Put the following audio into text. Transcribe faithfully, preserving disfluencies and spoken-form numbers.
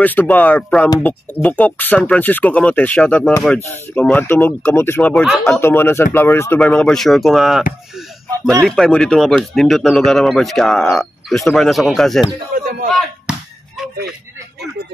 Resto Bar from Buk- Bukok, San Francisco, Camotes. Shout out mga birds. Kung moadto mo Camotes mga birds, adto mo ng Sunflower Resto Bar mga birds. Sure ko nga malipay mo dito mga birds. Nindot ng lugar mga birds ka Resto Bar na sa akong cousin.